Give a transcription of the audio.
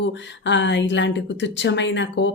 ఇలాంటి తుచ్చమైన కోప.